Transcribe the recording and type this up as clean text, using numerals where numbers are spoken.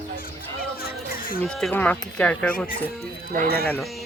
নিচ থেকে মা কি ক্যার করছে জানি না কেন।